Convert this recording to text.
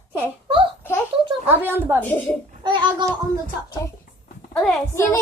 Okay. Oh, okay. I'll be on the bottom. Alright, I'll go on the top. Okay. Okay, so.